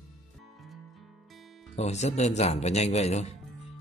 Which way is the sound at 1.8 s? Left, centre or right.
Left.